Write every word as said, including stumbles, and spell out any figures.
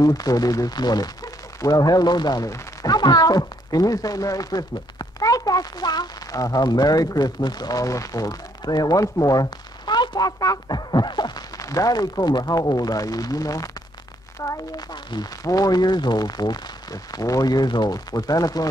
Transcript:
two thirty this morning. Well, hello, Donnie. Hello. Can you say Merry Christmas? Merry Christmas. Uh-huh. Merry Christmas to all the folks. Say it once more. Merry Christmas. Donnie Comer, how old are you? Do you know? Four years old. He's four years old, folks. Just four years old. Well, Santa Claus